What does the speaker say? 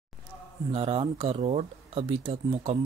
नारान का रोड अभी तक मुकम्मल।